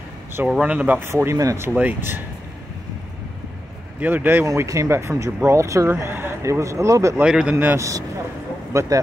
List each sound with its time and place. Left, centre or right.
0.6 s speech: right
1.1 s speech: right
1.7 s speech: right
4.0 s speech: right
4.5 s speech: right
6.4 s speech: right
7.2 s a man's voice: centre
7.5 s speech: right